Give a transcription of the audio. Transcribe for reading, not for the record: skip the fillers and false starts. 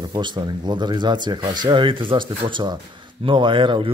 Poštovani, glodarizacija klasična. Evo vidite zašto je počela nova era u